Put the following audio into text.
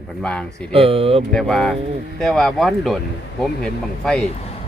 เพิ่นว่าจั่งซี้เด้ เออ แต่ว่าบ่ทันดน ผมเห็นบั้งไฟ